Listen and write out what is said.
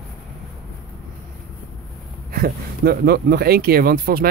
Nog één keer, want volgens mij.